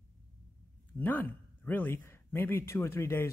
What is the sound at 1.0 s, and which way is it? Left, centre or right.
Speech, left.